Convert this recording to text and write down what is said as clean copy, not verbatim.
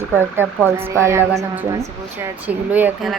কয়েকটা ফলস পাড় লাগানোর জন্য, সেগুলোই এখন।